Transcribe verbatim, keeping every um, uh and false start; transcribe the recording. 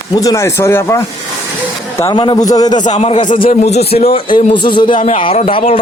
মুজু নাই, সরি আপা। তার মানে বোঝা যাইতেছে আমার কাছে যে মুজু ছিল, এই মুজু যদি আমি আরো ডাবল।